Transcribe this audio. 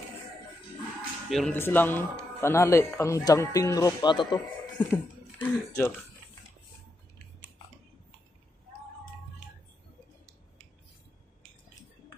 Meron din silang panali, pang jumping rope ata to. Joke.